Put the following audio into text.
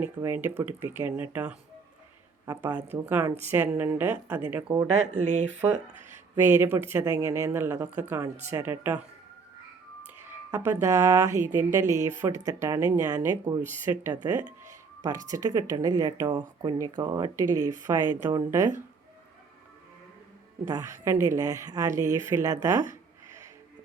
എനിക്ക് വേണ്ടി പിടിപ്പിക്കണം കേട്ടോ. അപ്പോൾ അതും കാണിച്ചു തരുന്നുണ്ട്. അതിന്റെ കൂടെ ലീഫ് വേര് പിടിച്ചത് എങ്ങനെയെന്നുള്ളതൊക്കെ കാണിച്ചു തരാം കേട്ടോ. അപ്പോൾ ദാ ഇതിന്റെ ലീഫ് എടുത്തിട്ടാണ് ഞാൻ കുഴിച്ചിട്ടത്. പറിച്ചിട്ട് കിട്ടണില്ല കേട്ടോ, കുഞ്ഞിക്കാട്ടി ലീഫായതുകൊണ്ട്. ഇതാ കണ്ടില്ലേ, ആ ലീഫിലതാ.